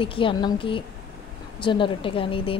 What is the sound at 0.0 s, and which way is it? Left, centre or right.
Speech, centre.